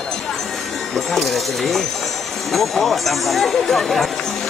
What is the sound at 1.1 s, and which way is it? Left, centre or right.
Speech, centre.